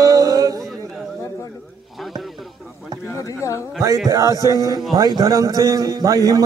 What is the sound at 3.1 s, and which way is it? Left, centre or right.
Speech, left.